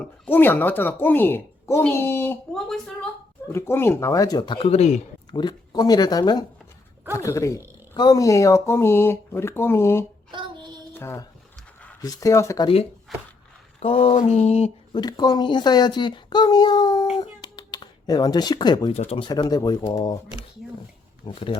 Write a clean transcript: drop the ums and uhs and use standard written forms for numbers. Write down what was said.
꼬미 안 나왔잖아. 꼬미. 꼬미. 뭐 하고 있어, 일로 와. 우리 꼬미 나와야죠. 다크 그레이. 우리 꼬미를 닮은 다크 그레이. 꼬미예요. 꼬미. 우리 꼬미. 꼬미. 자, 비슷해요, 색깔이. 꼬미. 우리 꼬미 인사해야지. 꼬미요. 예, 완전 시크해 보이죠. 좀 세련돼 보이고. 귀여운데. 그래요.